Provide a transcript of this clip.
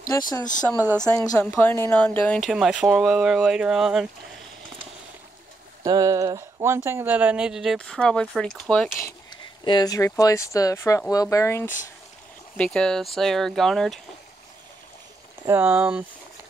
This is some of the things I'm planning on doing to my four-wheeler later on. The one thing that I need to do probably pretty quick is replace the front wheel bearings because they are garnered.